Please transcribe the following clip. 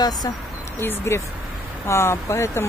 Изгрев. Поэтому.